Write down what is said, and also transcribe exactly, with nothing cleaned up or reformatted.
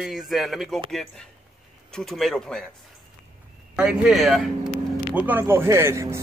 And let me go get two tomato plants. Right here, we're gonna go ahead.